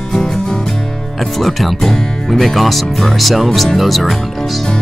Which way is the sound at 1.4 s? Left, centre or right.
Centre.